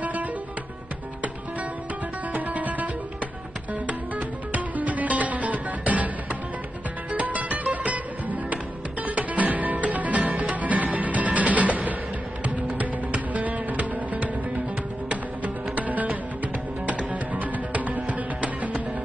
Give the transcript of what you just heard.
(no speech)